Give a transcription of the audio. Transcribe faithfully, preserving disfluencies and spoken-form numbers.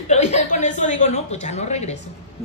Pero ya con eso digo, no, pues ya no regreso.